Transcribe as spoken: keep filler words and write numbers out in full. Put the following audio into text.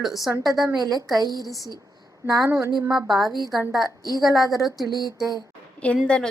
ಸೊಂಟದ ಮೇಲೆ ಕೈಯಿರಿಸಿ, ನಾನು ನಿಮ್ಮ ಭಾವೀ ಗಂಡ. ಈಗಲಾದರೂ ತಿಳಿಯಿತೇ? ಎಂದನು.